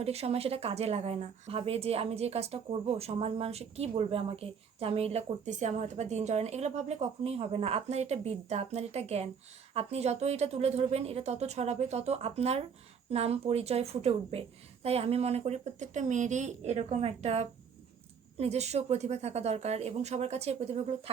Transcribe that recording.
সঠিক সময় সেটা কাজে লাগায় না। ভাবে যে আমি যে কাজটা করব, সমাজ মানুষে কী বলবে আমাকে, যে আমি এগুলো করতেছি, আমার হয়তো বা দিন চলে না। এগুলো ভাবলে কখনোই হবে না। আপনার এটা বিদ্যা, আপনার এটা জ্ঞান, আপনি যত এটা তুলে ধরবেন এটা তত ছড়াবে, তত আপনার নাম পরিচয় ফুটে উঠবে। তাই আমি মনে করি প্রত্যেকটা মেয়েরই এরকম একটা নিজস্ব প্রতিভা থাকা দরকার এবং সবার কাছে এই প্রতিভাগুলো।